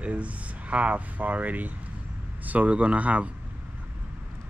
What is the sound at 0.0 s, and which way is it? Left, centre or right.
Speech, right.